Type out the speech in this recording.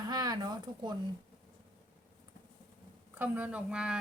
5เนาะทุกคน คำนวณออกมา